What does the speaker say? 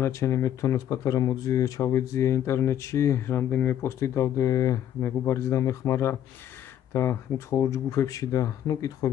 დანარჩენი მე თვითონაც პატარა ჩავეძიე ინტერნეტში, რამდენიმე პოსტი დავდე, მეგობარიც დამეხმარა და უცხოურ ჯგუფებში და ნუ კითხვები.